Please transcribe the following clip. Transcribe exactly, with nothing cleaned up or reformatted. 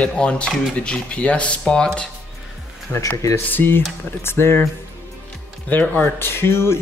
Get onto the G P S spot. Kind of tricky to see, but it's there. There are two